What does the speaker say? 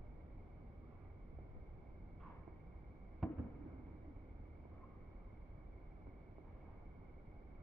(no speech)